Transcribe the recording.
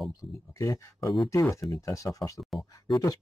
Complement, okay? But we'll deal with the mantissa first of all. We'll just